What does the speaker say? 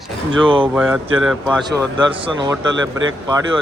જો ભાઈ, અત્યારે પાછો દર્શન હોટલે બ્રેક પાડ્યો.